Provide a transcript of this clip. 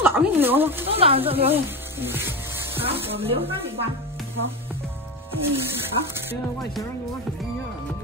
枣给你留下，冬枣都留下。好，我们留哈密瓜。好。嗯，好。外形给我手机。